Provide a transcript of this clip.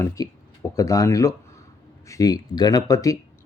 మనకి ఒకదానిలో శ్రీ గణపతి.